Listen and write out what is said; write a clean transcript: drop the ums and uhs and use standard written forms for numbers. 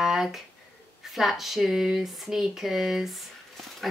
Flat shoes, sneakers.